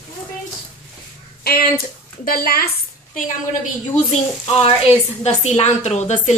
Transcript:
Cabbage. And the last thing I'm gonna be using is the cilantro. The